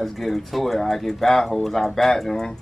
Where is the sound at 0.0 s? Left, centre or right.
Centre.